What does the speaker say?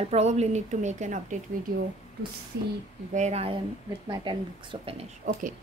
I'll probably need to make an update video to see where I am with my 10 books to finish. Okay.